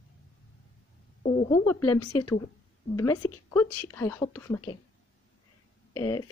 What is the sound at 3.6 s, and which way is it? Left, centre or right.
Speech, left.